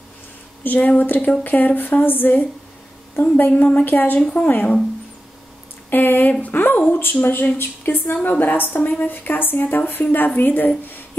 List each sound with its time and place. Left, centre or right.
0.7 s a woman's voice: left
3.4 s a woman's voice: left
3.8 s a woman's voice: left
5.9 s a woman's voice: left